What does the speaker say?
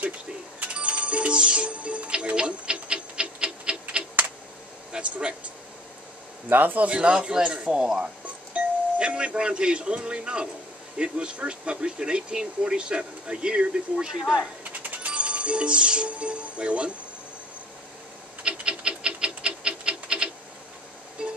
60. Player 1. That's correct. Novels Player one, your Novelette turn. 4. Emily Bronte's only novel. It was first published in 1847, a year before she died. Player 1.